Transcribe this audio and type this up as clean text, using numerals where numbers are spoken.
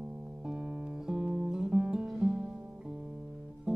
(no speech)